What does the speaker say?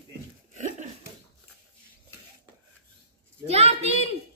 4-3।